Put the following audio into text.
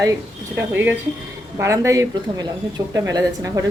কিছুটা হয়ে গেছে। বারান্দায় এই প্রথম এলাম, চোখটা মেলা যাচ্ছে না, ঘরের।